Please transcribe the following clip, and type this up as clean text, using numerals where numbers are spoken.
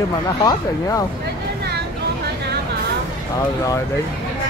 Mà nó hết rồi nhớ không? Ờ rồi đi.